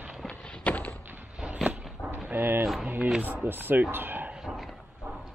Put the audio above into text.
And here's the suit.